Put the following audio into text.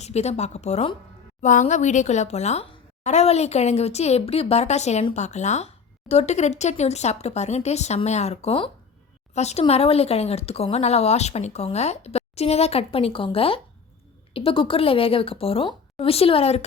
Recipe தான் பார்க்க போகிறோம். வாங்க வீடியோக்குள்ளே போகலாம். மரவள்ளி கிழங்கு வச்சு எப்படி பரோட்டா செய்யலான்னு பார்க்கலாம். தொட்டுக்கு ரெட் சட்னி வச்சு சாப்பிட்டு பாருங்கள், டேஸ்ட் செம்மையாக இருக்கும். ஃபஸ்ட்டு மரவள்ளி கிழங்கு எடுத்துக்கோங்க, நல்லா வாஷ் பண்ணிக்கோங்க. இப்போ சின்னதாக கட் பண்ணிக்கோங்க. இப்போ குக்கரில் வேக வைக்க போகிறோம். விசில் வர வரைக்கும்.